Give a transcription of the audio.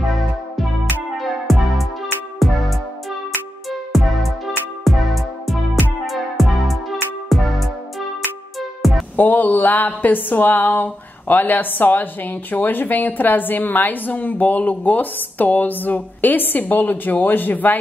Olá, pessoal! Olha só, gente, hoje venho trazer mais um bolo gostoso. Esse bolo de hoje vai